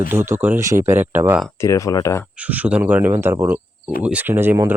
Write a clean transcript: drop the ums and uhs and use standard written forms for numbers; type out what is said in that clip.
ধৌত করে সেই পেরেকটা বা তীরের ফলাটা শোধন করে নেবেন। তারপর স্ক্রিনে যে মন্ত্র।